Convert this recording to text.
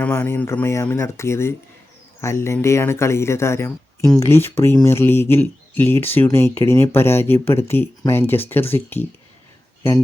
Inter Miami നടത്തിയത്. അല്ലൻഡെയാണ് കളിയിലെ താരം. ഇംഗ്ലീഷ് പ്രീമിയർ ലീഗിൽ ലീഡ്സ് യുണൈറ്റഡിനെ പരാജയപ്പെടുത്തി മാഞ്ചസ്റ്റർ സിറ്റി.